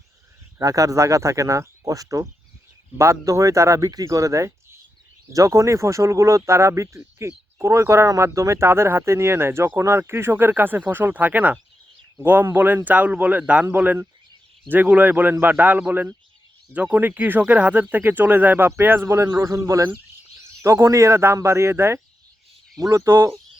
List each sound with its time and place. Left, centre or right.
0.6 s speech: right
8.0 s speech: right
19.0 s speech: right
20.6 s a man's voice: right